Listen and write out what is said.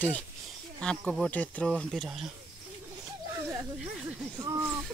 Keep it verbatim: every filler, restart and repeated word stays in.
आँपको boat यत्रो बिरुवाहरू।